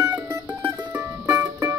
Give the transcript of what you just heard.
(no speech)